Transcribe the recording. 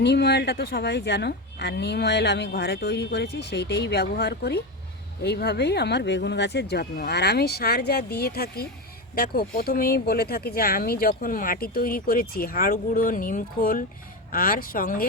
নিম অয়েলটা তো সবাই জানো, আর নিম অয়েল আমি ঘরে তৈরি করেছি, সেইটাই ব্যবহার করি। এইভাবেই আমার বেগুন গাছের যত্ন। আর আমি সার যা দিয়ে থাকি, দেখো প্রথমেই বলে থাকি যে আমি যখন মাটি তৈরি করেছি, হাড় গুঁড়ো, নিমখোল আর সঙ্গে